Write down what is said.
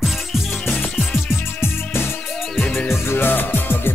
Limitless love.